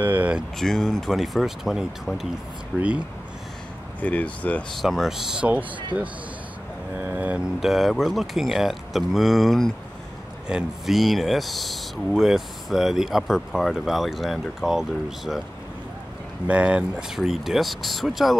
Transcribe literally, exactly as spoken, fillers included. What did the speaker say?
Uh, June twenty-first, twenty twenty-three. It is the summer solstice, and uh, we're looking at the moon and Venus with uh, the upper part of Alexander Calder's uh, Man three discs, which I